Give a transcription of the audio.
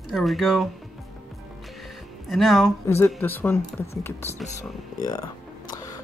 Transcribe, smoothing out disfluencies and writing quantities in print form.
There we go. And now, is it this one? I think it's this one. Yeah.